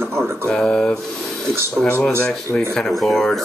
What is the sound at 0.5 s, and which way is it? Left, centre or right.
Speech, centre.